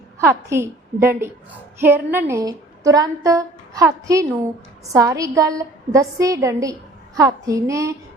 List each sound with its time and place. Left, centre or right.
0.2 s a woman's voice: centre